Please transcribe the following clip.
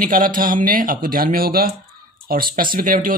निकाला था हमने, आपको ध्यान में होगा, और स्पेसिफिक ग्रेविटी।